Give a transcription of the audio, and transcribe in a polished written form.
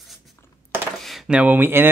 Now when we